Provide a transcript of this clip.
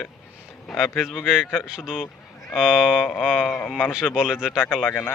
ফেসবুকে শুধু মানুষে বলে যে টাকা লাগে না।